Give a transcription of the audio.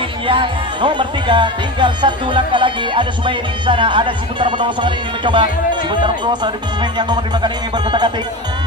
Yang nomor 3 tinggal satu langkah lagi, ada Subairi di sana, ada si Putra Bondowoso kali ini mencoba. Si Putra Bondowoso di posisi yang nomor 5 kali ini berkotak-katik.